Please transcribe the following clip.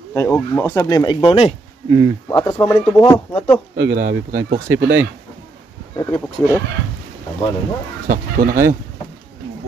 Kay og mausab ni maigbaw ni. Maatras pa man ning tubuhaw ngadto. Ay, grabe pa kayo poksi po dai. Ay pag-epoxy ro. Tama na na. Sakto na kayo.